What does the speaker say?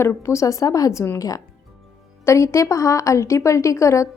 खरपूस असा भाजून घ्या. तर इथे पहा, अलटीपलटी करत.